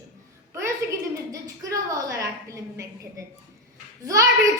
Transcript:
Burası günümüzde Çukurova olarak bilinmektedir. Zor bir